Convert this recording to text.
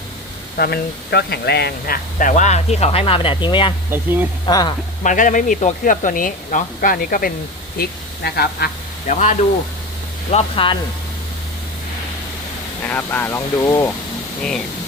แต่มันก็แข็งแรงนะแต่ว่าที่เขาให้มาเป็นไหนทิ้งไว้ยัง ได้ทิ้งไหม มันก็จะไม่มีตัวเคลือบตัวนี้เนาะก็อันนี้ก็เป็นทริคนะครับอ่ะเดี๋ยวพาดู รอบคัน นะครับลองดู นี่